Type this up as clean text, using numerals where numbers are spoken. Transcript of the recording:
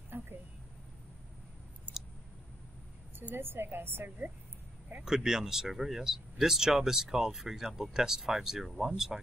Okay. So that's like a server? Correct? Could be on the server, yes. This job is called, for example, test 501, so I